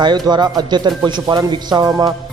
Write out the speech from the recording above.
ગાયો દ્વારા અદ્યતન પશુપાલન વિકસાવવામાં.